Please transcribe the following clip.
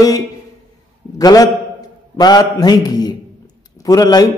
गलत बात नहीं की है। पूरा लाइव।